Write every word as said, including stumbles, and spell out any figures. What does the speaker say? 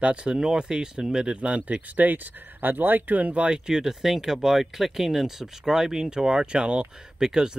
That's the Northeast and Mid-Atlantic states. I'd like to invite you to think about clicking and subscribing to our channel, because